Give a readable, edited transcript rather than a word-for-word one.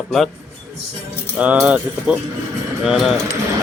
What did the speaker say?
Flat. At ito po.